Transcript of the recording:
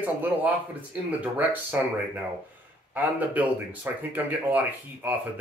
It's a little off, but it's in the direct sun right now on the building. So I think I'm getting a lot of heat off of